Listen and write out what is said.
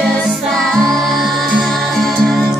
Star.